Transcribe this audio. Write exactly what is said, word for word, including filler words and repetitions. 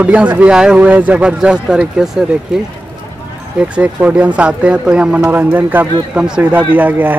Audience भी आए हुए हैं जबरदस्त तरीके से। देखिए एक से एक ऑडियंस आते हैं तो यहाँ मनोरंजन का भी उत्तम सुविधा दिया गया है।